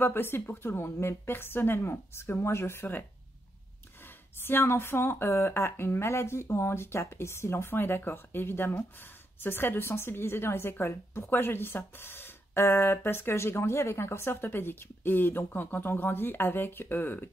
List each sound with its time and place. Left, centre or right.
0.0 s a woman's voice: left
4.4 s a woman's voice: left